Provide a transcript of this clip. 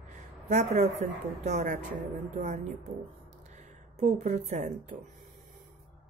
2%, 1,5 czy ewentualnie pół procentu.